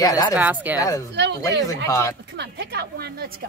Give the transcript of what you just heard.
Yeah, this basket. That is blazing hot. Come on, pick out one. Let's go.